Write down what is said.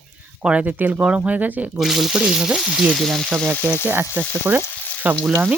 কড়াইতে তেল গরম হয়ে গেছে, গোল গোল করে এইভাবে দিয়ে দিলাম সব একে একে আস্তে আস্তে করে সবগুলো আমি।